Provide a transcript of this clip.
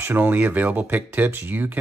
Optionally available pick tips. You can